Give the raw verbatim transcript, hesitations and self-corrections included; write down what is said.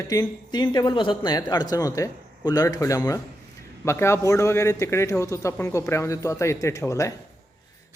तीन तीन टेबल बसत नाहीत, अडचण होते कूलर ठेवल्यामुळं. बाकी हा बोर्ड वगैरे तिकडे ठेवत होतो आपण कोपऱ्यामध्ये, तो आता इथे ठेवला आहे.